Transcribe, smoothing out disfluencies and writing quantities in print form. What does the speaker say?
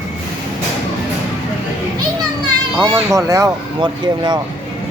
วิ่งยังไง เอามันหมดแล้ว หมดเกมแล้ว